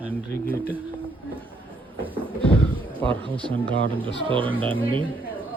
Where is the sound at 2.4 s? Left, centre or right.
Centre.